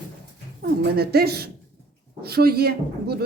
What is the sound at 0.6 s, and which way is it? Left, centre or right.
Speech, right.